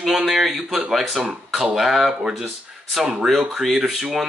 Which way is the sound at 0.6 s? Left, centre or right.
Right.